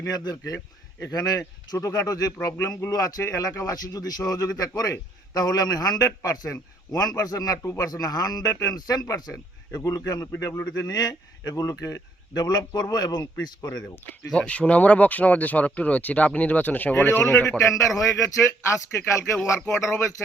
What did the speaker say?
ইঞ্জিনিয়ারদেরকে এখানে ছোটোখাটো যে প্রবলেমগুলো আছে, এলাকাবাসী যদি সহযোগিতা করে তাহলে আমি 100%, 1% না 2% না, 110% এগুলোকে আমি পিডাব্লিউডিতে নিয়ে এগুলোকে ডেভেলপ করব এবং পিচ করে দেবো। সোনামুড়া বক্সনগর যে সড়কটি রয়েছে, এটা আপনি নির্বাচনের সময় বলেছিলেন অলরেডি টেন্ডার হয়ে গেছে, আজকে কালকে ওয়ার্ক অর্ডার হবে।